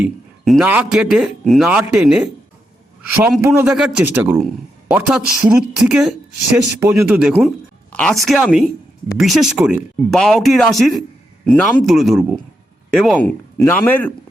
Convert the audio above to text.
না কেটে না টেনে সম্পূর্ণ দেখার চেষ্টা করুন, অর্থাৎ শুরুর থেকে শেষ পর্যন্ত দেখুন। আজকে আমি বিশেষ করে 12টি রাশির নাম তুলে ধরব এবং নামের